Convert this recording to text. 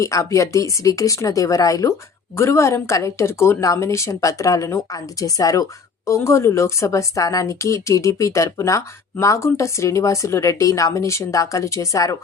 అభ్యర్థి శ్రీకృష్ణదేవరాయలు గురువారం కలెక్టర్కు నామినేషన్ పత్రాలను అందజేశారు. ఒంగోలు లోక్సభ స్థానానికి టీడీపీ తరపున మాగుంట శ్రీనివాసులు రెడ్డి నామినేషన్ దాఖలు చేశారు.